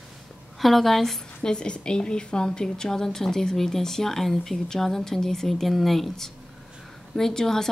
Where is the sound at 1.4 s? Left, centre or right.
Centre.